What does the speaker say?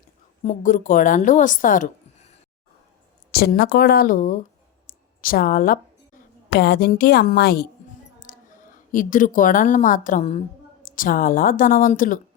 ముగ్గురు కోడళ్ళు వస్తారు. చిన్న కోడలు చాలా పేదింటి అమ్మాయి. ఇద్దరు కోడళ్ళు మాత్రం చాలా ధనవంతులు.